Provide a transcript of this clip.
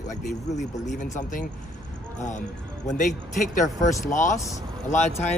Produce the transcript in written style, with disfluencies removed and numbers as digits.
Like they really believe in something. When they take their first loss, a lot of times.